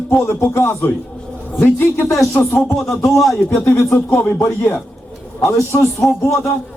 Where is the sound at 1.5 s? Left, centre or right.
Left.